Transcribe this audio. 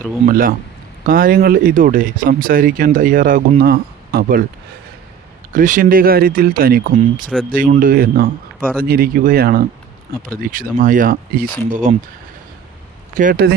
മാത്രവുമല്ല, കാര്യങ്ങൾ ഇതോടെ സംസാരിക്കാൻ തയ്യാറാകുന്ന അവൾ കൃഷിന്റെ കാര്യത്തിൽ തനിക്കും ശ്രദ്ധയുണ്ട് എന്ന് പറഞ്ഞിരിക്കുകയാണ്. അപ്രതീക്ഷിതമായ ഈ സംഭവം കേട്ടതിന്.